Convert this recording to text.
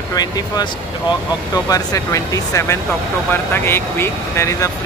21 अक्टूबर से 27 अक्टूबर तक एक week there is a.